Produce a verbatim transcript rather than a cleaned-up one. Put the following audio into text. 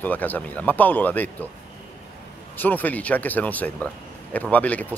Da Casa Milan, ma Paolo l'ha detto. Sono felice anche se non sembra. È probabile che fosse